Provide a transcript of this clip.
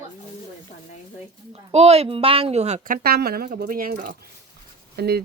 มันบ่ได้ปานใดเฮ้ย โอ้ยบางอยู่หักขั้นต่ำอะนะมันก็บ่เป็นหยังดอก อันนี้